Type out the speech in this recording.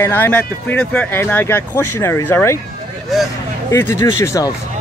And I'm at the Freedom Fair, and I got cautionaries, all right? Yeah. Introduce yourselves.